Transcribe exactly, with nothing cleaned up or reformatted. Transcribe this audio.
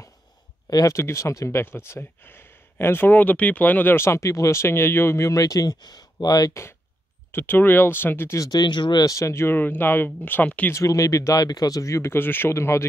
I have to give something back, let's say. And for all the people, I know there are some people who are saying, yeah, you're, you're making like tutorials and it is dangerous, and you're now some kids will maybe die because of you, because you show them how they